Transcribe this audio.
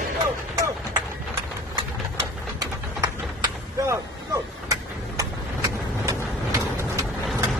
Go, go. Go, go.